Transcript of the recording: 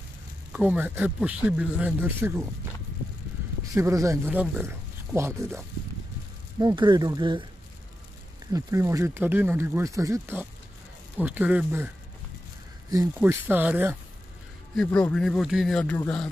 Come è possibile rendersi conto, si presenta davvero squallida. Non credo che il primo cittadino di questa città porterebbe in quest'area i propri nipotini a giocare.